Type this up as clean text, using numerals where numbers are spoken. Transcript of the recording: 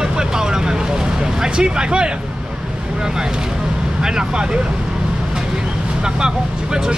八百有人爱，爱700块啦，有人爱，爱600对啦，600块，一尾剩。